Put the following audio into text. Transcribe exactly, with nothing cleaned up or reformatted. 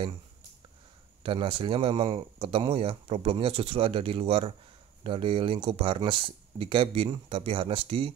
Dan hasilnya memang ketemu ya, problemnya justru ada di luar dari lingkup harness di cabin, tapi harness di